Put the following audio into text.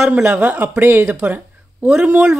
ஃபார்முலாவை அப்படியே எழுத போகிறேன். ஒரு மோல்.